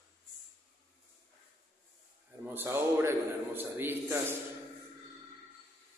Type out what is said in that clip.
Hermosa obra con hermosas vistas.